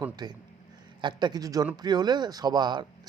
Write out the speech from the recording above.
Trend. একটা কিছু জনপ্রিয় হলে সবার।